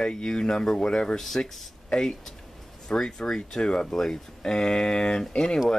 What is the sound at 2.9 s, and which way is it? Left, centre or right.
Speech, centre.